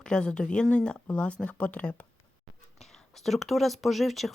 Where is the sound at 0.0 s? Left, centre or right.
Centre.